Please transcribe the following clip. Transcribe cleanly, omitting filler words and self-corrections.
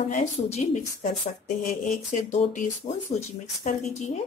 हमें सूजी मिक्स कर सकते हैं। 1 से 2 टीस्पून सूजी मिक्स कर लीजिए।